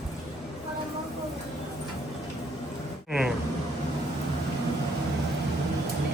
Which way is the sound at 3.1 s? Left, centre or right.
Centre.